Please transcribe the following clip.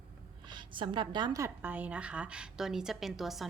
สำหรับด้ามถัดไปนะคะ ตัวนี้จะเป็นตัว